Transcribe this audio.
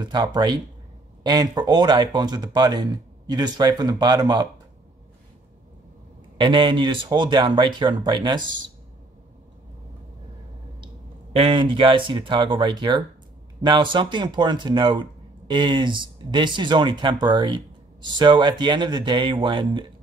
The top right. And for old iPhones with the button, you just swipe from the bottom up. And then you just hold down right here on the brightness. And you guys see the toggle right here. Now, something important to note is this is only temporary. So at the end of the day, when